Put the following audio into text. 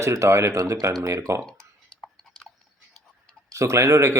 Toilet வந்து plan பண்ணியிருக்கோம். So கிளைண்டோட.